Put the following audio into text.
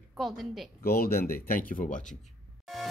Golden Day. Golden Day. Thank you for watching.